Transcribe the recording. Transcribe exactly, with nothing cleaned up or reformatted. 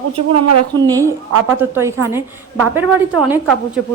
কাপড় চোপড় আমার এখন নেই আপাতত এখানে। বাপের বাড়িতে অনেক কাপড় চোপড়।